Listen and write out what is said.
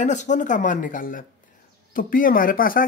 -1 का मान निकालना है। तो P हमारे पास आ